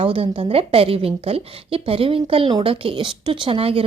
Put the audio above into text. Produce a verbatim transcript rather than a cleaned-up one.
ಯಾವುದಂತಂದರೆ periwinkle. ಈ periwinkle ನೋಡೋಕ್ಕೆ ಎಷ್ಟು ಚೆನ್ನಾಗಿರುತ್ತೆ.